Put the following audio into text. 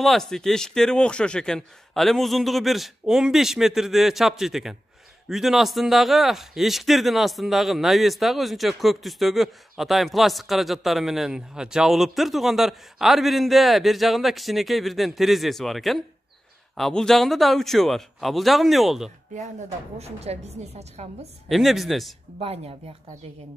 Пластик эшиктери окшош экен. Ал эми узундугу бир 15 метрди чапчыйт экен. Үйдүн астындагы, эшиктердин астындагы навес дагы өзүнчө көк түстөгү атайын пластик каражаттары менен жабылыптыр, туугандар. Ар биринде бери жагында кичинекей бирден терезеси бар экен. А бул жагында дагы үчөө бар. А бул жагы эмне болду? Биягында да кошумча бизнес ачканбыз. Эмне бизнес? Баня биякта деген.